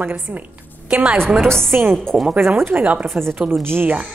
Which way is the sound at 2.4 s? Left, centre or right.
Right.